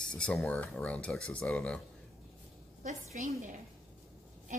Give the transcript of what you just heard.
Somewhere around Texas. I don't know. Let's stream there.